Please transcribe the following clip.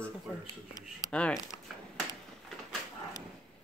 Require scissors. All right.